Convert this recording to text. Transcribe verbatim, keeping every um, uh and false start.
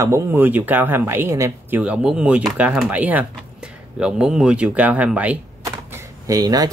bốn mươi chiều cao hai mươi bảy anh em, chiều rộng bốn mươi chiều cao hai mươi bảy ha, rộng bốn mươi chiều cao hai mươi bảy. Thì nó.